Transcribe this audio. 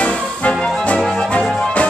(no speech)